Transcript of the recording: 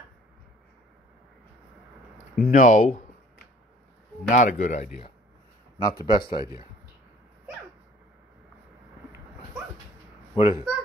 No. Not a good idea. Not the best idea. What is it?